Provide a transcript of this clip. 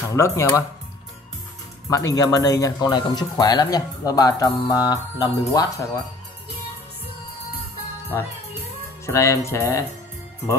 Hàng đất nha bác. Made in Germany nha, con này công suất khỏe lắm nha, nó 350W rồi các bác. Rồi, sau đây em sẽ mở.